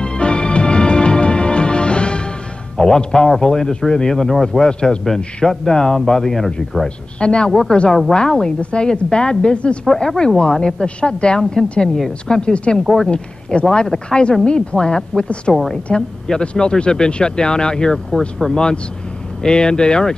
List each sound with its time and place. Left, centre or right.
0.0 s music: centre
2.8 s speech: centre
5.0 s speech: centre
7.2 s a woman's voice: centre
12.8 s a woman's voice: centre
13.1 s speech: centre